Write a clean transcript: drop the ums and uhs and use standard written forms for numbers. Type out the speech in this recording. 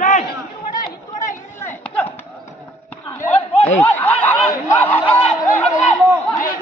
ಏಯ್.